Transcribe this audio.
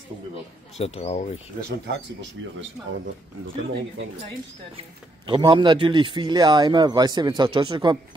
Dunkel wird. Ist ja traurig. Das ist ja schon tagsüber schwierig, aber in der Dämmerung Thüringen, in den Kleinstädten. Darum haben natürlich viele auch immer, weißt du, wenn es aus Deutschland kommt,